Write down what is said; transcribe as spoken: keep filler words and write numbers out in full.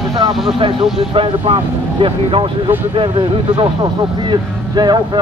Staat van de op de tweede plaats. Jeffrey Goossens op de derde, Ruud de Dostos op vier. Zij ook.